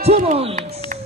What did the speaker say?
2 points.